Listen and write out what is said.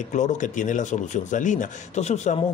Cloro que tiene la solución salina. Entonces usamos